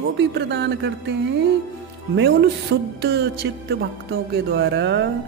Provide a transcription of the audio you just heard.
वो भी प्रदान करते हैं। मैं उन शुद्ध चित्त भक्तों के द्वारा।